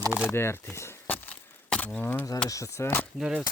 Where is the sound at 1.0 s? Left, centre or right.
Left.